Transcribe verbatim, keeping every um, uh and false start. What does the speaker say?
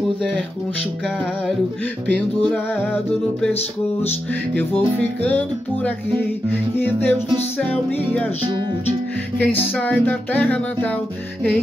Puder com um chocalho pendurado no pescoço, eu vou ficando por aqui, que Deus do céu me ajude. Quem sai da terra natal em